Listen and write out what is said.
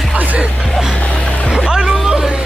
Ay, no.